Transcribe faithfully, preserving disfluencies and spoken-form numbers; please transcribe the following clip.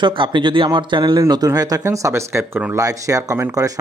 আপনি যদি আমার চ্যানেলে নতুন হয়ে থাকেন সাবস্ক্রাইব করুন, like, share, comment করে।